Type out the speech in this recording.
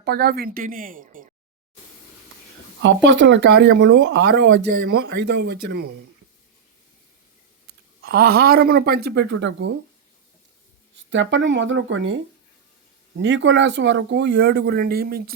చెప్పగా వింటిని. అపొస్తలుల కార్యములు 6వ అధ్యాయము 5వ వచనము. ఆహారమును పంచిపెట్టుటకు స్తెఫను మొదలుకొని నీకొలాసు వరకు ఏడుగురిని నియమించి.